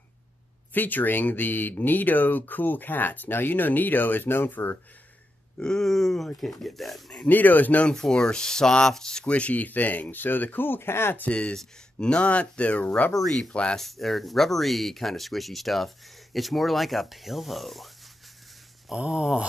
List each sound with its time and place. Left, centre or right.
0.7 s speech: left
5.6 s speech: centre
7.2 s speech: left
7.9 s speech: centre
9.3 s speech: left
11.1 s speech: left
13.2 s speech: centre
13.5 s speech: left
13.7 s speech: centre
18.9 s a sound: centre